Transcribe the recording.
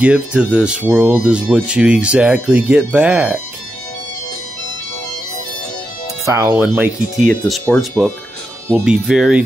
Give to this world is what you exactly get back. Following Mikey T at the Sportsbook will be very,